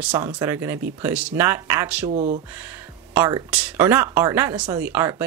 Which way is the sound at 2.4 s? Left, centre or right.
Centre.